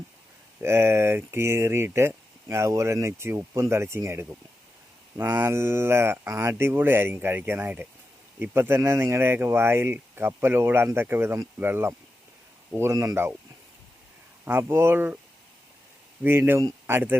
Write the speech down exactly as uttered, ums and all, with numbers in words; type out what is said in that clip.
കീറിയിട്ട് അതുപോലെ തന്നെ ഇച്ചിരി ഉപ്പും തളിച്ചിങ്ങ് എടുക്കും. നല്ല അടിപൊളിയായിരിക്കും കഴിക്കാനായിട്ട്. ഇപ്പം തന്നെ നിങ്ങളുടെയൊക്കെ വായിൽ കപ്പലോടാൻ തക്ക വിധം വെള്ളം ഊറുന്നുണ്ടാവും. അപ്പോൾ വീണ്ടും അടുത്ത.